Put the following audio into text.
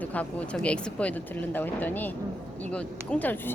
가고 저기 엑스포에도 들른다고 했더니 이거 공짜로 주시.